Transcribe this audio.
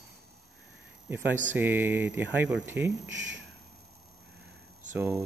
If I say the high voltage, so